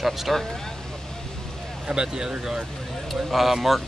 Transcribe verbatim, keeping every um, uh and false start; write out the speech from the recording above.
Shot to start. How about the other guard? Uh, Mark.